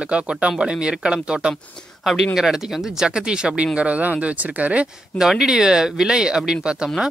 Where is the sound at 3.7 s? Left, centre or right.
Right.